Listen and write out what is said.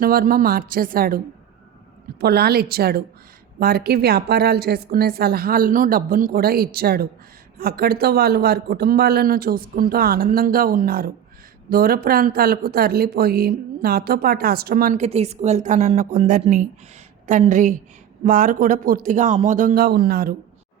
కృష్ణవర్మ మార్చేశాడు. పొలాలు ఇచ్చాడు. వారికి వ్యాపారాలు చేసుకునే సలహాలను, డబ్బును కూడా ఇచ్చాడు. అక్కడితో వాళ్ళు వారి కుటుంబాలను చూసుకుంటూ ఆనందంగా ఉన్నారు. దూర ప్రాంతాలకు తరలిపోయి నాతో పాటు ఆశ్రమానికి తీసుకువెళ్తానన్న కొందరిని తండ్రి, వారు కూడా పూర్తిగా ఆమోదంగా ఉన్నారు.